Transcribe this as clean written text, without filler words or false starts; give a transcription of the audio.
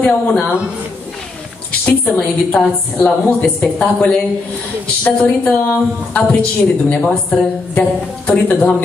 Întotdeauna știți să mă invitați la multe spectacole și datorită aprecierii dumneavoastră, datorită Doamnei.